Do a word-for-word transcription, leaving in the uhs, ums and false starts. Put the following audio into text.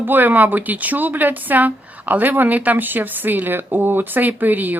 Собою, мабуть, і чубляться, але вони там ще в силі у цей період.